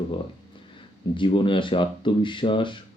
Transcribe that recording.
হয়। জীবনে আসে আত্মবিশ্বাস।